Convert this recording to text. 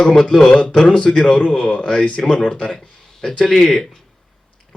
ಮೊದಲು ತರುಣ್ ಸುಧೀರ್ ಅವರು ಈ ಸಿನಿಮಾ ನೋಡ್ತಾರೆ. ಆಕ್ಚುಲಿ.